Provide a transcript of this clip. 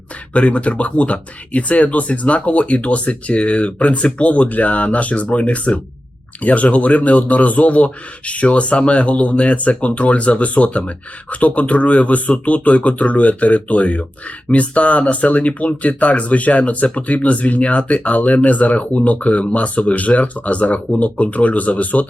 Периметр Бахмута. І це є досить знаково і досить принципово для наших збройних сил. Я вже говорив неодноразово, що саме головне – це контроль за висотами. Хто контролює висоту, той контролює територію. Міста, населені пункти, так, звичайно, це потрібно звільняти, але не за рахунок масових жертв, а за рахунок контролю за висотами.